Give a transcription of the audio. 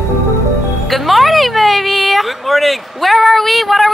Good morning, baby! Good morning! Where are we? What are